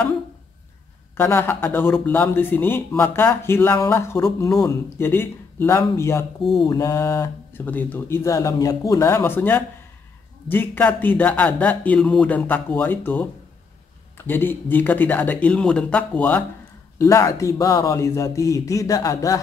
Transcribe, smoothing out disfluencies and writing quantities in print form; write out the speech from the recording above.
Karena ada huruf lam di sini, maka hilanglah huruf nun. Jadi lam yakuna, seperti itu. Idza lam yakuna maksudnya jika tidak ada ilmu dan takwa itu. Jadi jika tidak ada ilmu dan takwa, la i'tibara li zatihi, tidak ada